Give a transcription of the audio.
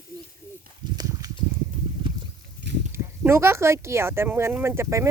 หนูก็เคยเกี่ยวแต่เหมือนมันจะไปไม่